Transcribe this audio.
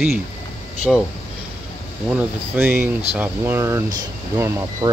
So, one of the things I've learned during my prep.